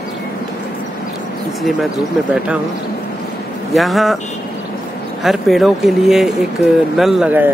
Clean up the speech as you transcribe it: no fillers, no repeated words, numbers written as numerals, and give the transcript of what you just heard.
इसलिए मैं धूप में बैठा हूँ। यहाँ हर पेड़ों के लिए एक नल लगाया।